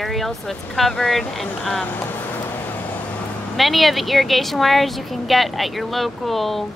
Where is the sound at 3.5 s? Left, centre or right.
Centre.